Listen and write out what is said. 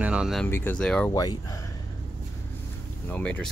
In on them because they are white. No major.